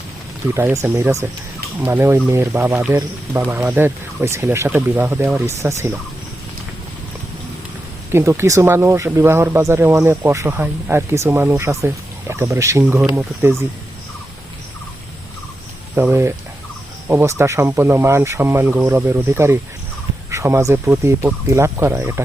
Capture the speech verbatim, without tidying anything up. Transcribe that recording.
পিটাইছে, মেরেছে। মানে ওই মেয়ের বাবাদের বা মামাদের ওই ছেলের সাথে বিবাহ দেওয়ার ইচ্ছা ছিল, কিন্তু কিছু মানুষ বিবাহর বাজারে অনেক অসহায়, আর কিছু মানুষ আছে একেবারে সিংহর মতো তেজি। তবে অবস্থা সম্পন্ন, মান সম্মান গৌরবের অধিকারী, সমাজে প্রতিপত্তি লাভ করা এটা।